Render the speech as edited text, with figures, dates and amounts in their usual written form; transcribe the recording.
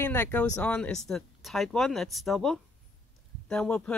That goes on is the tight one, that's double. Then we'll put